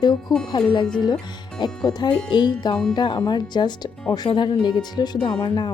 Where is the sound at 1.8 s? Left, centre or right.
Left.